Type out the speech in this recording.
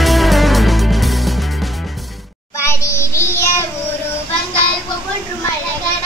வடிவிய உருவங்கள் ஒவ்வொன்றும் அழகடா.